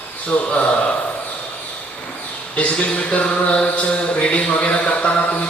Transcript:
So decibel मीटरचे reading वगैरे करताना तुम्ही.